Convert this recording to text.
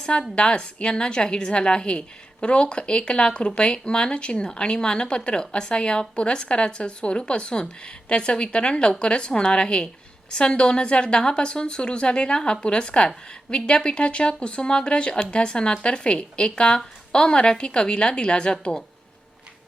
दास यांना जाहीर झाला आहे. रोख 1 लाख रुपये, मानचिन्ह आणि मानपत्र असा या पुरस्काराचं स्वरूप असून त्याचं वितरण लवकरच होणार आहे. सन 2010पासून सुरू झालेला हा पुरस्कार विद्यापीठाच्या कुसुमाग्रज अध्यासनातर्फे एका अमराठी कवीला दिला जातो.